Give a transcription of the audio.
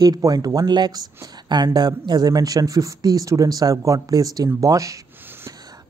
8.1 lakhs. And as I mentioned, 50 students have got placed in Bosch.